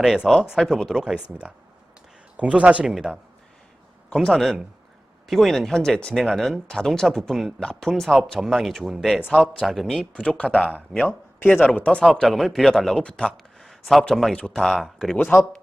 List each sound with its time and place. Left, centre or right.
0.0 s speech: centre
0.6 s speech: centre
0.9 s speech: centre
1.3 s speech: right
3.1 s speech: left
4.1 s speech: centre
9.4 s speech: centre
10.2 s speech: left
12.1 s speech: centre
13.0 s speech: centre
15.2 s speech: left